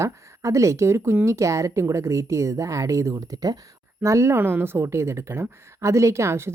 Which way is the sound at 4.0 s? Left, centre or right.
Right.